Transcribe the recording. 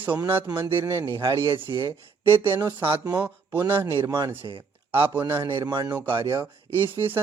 સોમનાથ મંદિરને નિહાળીએ છીએ તે તેનું સાતમો પુનઃનિર્માણ છે. આ પુનઃનિર્માણનું કાર્ય ઈસવીસન.